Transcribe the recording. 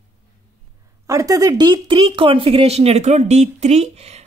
அடுத்தது D3 configuration எடுக்கிறோம். D3.